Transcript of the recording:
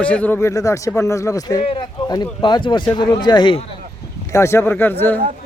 वर्षाचं रोप घेतलं तर 850ला बसते आणि 5 वर्षाचं रोप जे आहे ते अशा प्रकारचं.